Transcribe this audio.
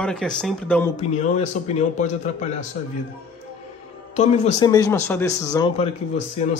Quer sempre dar uma opinião e essa opinião pode atrapalhar a sua vida. Tome você mesmo a sua decisão para que você não